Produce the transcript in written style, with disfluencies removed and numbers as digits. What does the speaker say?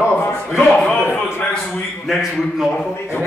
Norfolk next week. Next week, Norfolk.